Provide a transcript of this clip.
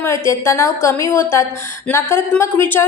मिळते, तणाव कमी होतात, नकारात्मक विचार.